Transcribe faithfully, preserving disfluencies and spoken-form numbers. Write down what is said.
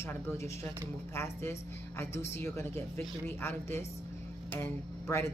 Trying to build your strength to move past this. I do see you're gonna get victory out of this and brighter.